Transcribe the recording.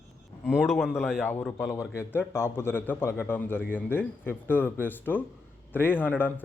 350 రూపాయల వరకు అయితే టాప్ ధర అయితే పలకటం జరిగింది. ₹50 to 300.